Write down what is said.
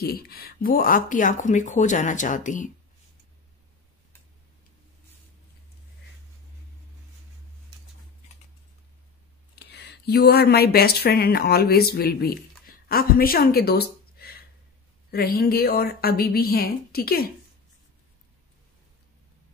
वो आपकी आंखों में खो जाना चाहते हैं। You are my best friend and always will be. आप हमेशा उनके दोस्त रहेंगे और अभी भी हैं, ठीक है।